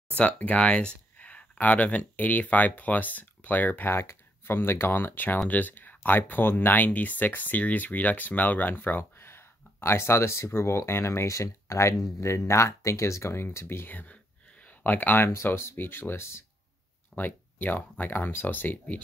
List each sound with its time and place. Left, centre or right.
0.1 s speech: left
3.9 s speech: left
4.5 s speech: left
13.8 s speech: left
15.4 s speech: left
17.2 s speech: left